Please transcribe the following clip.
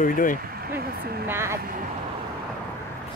What are we doing? We're gonna go see Maddie.